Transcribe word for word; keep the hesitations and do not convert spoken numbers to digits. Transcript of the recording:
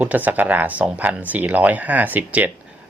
พุทธศักราช สองพันสี่ร้อยห้าสิบเจ็ด